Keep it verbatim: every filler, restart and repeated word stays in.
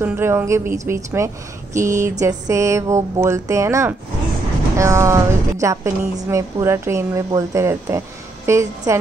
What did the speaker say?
सुन रहे होंगे बीच बीच में कि जैसे वो बोलते हैं ना जापानीज़ में, पूरा ट्रेन में बोलते रहते हैं। फिर।